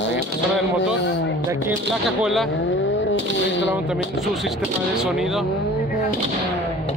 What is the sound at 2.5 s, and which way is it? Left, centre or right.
Vehicle, left.